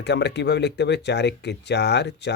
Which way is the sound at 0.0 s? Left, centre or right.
Left.